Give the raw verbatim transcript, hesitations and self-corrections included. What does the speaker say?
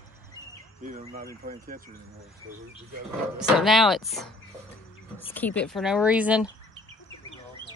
You know, not even playing catcher anymore. So we, we got So now it's, let's keep it for no reason.